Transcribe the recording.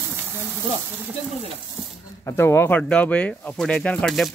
आतां हो खड्डो पळय, फुडेंच्यान खड्डे.